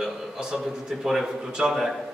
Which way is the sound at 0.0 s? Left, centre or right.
Centre.